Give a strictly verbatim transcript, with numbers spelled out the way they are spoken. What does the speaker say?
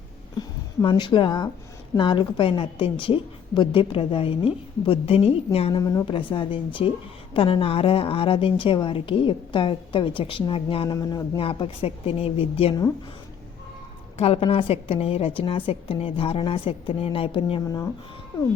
మనుషుల నాలుకపై నర్తించి బుద్ధి ప్రదాయిని, బుద్ధిని జ్ఞానమును ప్రసాదించి తనను ఆరా ఆరాధించే వారికి యుక్తాయుక్త విచక్షణ జ్ఞానమును, జ్ఞాపక శక్తిని, విద్యను, కల్పనాశక్తిని, రచనాశక్తిని, ధారణాశక్తిని, నైపుణ్యమును.